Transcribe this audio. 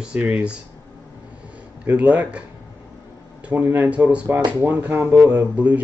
Series. Good luck. 29 total spots, one combo of Blue